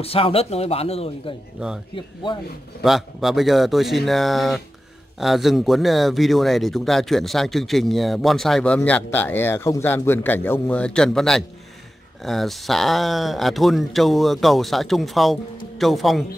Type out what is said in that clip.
Sao đất nó mới bán được rồi cây. Rồi. Khiếp quá. Vâng, và bây giờ tôi xin dừng cuốn video này để chúng ta chuyển sang chương trình bonsai và âm nhạc tại không gian vườn cảnh ông Trần Văn Ảnh, thôn Châu Cầu, xã Châu Phong.